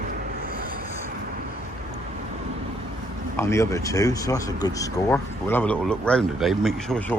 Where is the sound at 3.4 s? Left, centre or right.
Centre.